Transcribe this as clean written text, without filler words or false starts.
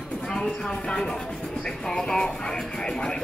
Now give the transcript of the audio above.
中秋燈籠款式多多，我哋睇埋。